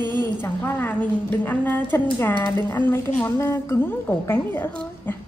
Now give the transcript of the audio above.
Chẳng qua là mình đừng ăn chân gà, đừng ăn mấy cái món cứng cổ cánh nữa thôi nhỉ.